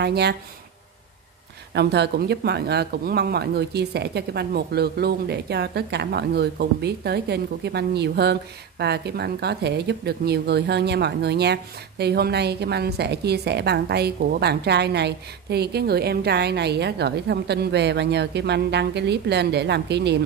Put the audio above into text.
Nha. Đồng thời cũng mong mọi người chia sẻ cho Kim Anh một lượt luôn để cho tất cả mọi người cùng biết tới kênh của Kim Anh nhiều hơn và Kim Anh có thể giúp được nhiều người hơn nha mọi người nha. Thì hôm nay Kim Anh sẽ chia sẻ bàn tay của bạn trai này. Thì cái người em trai này á, gửi thông tin về và nhờ Kim Anh đăng cái clip lên để làm kỷ niệm.